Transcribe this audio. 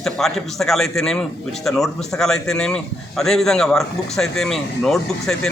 పాఠ్య పుస్తకాలు అయితేనేమి, ఉచిత నోట్ పుస్తకాలు అయితేనేమి, అదేవిధంగా వర్క్ బుక్స్ అయితేమి, నోట్ బుక్స్ అయితే.